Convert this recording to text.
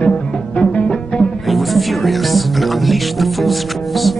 He was furious and unleashed the full strength.